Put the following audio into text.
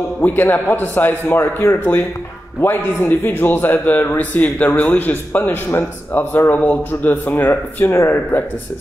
We can hypothesize more accurately why these individuals had received a religious punishment observable through the funerary practices.